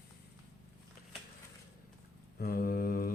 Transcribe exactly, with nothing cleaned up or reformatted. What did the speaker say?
Е,